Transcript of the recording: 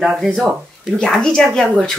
그래서 이렇게 아기자기한 걸.